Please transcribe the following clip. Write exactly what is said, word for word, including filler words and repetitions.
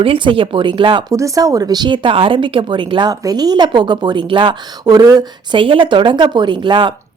தொழில் செய்ய போறீங்களா? புதுசாக ஒரு விஷயத்தை ஆரம்பிக்க போறீங்களா? வெளியில போக போறீங்களா? ஒரு செயலை தொடங்க போறீங்களா?